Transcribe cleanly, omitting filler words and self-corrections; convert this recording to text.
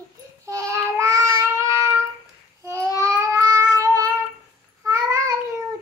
Here I am, here I am, how are you?